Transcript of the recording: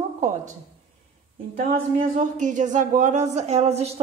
Osmocote. Então, as minhas orquídeas agora, elas estão